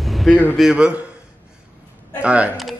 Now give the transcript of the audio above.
People, people. All right.